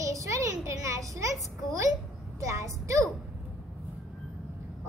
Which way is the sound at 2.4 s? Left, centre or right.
Right.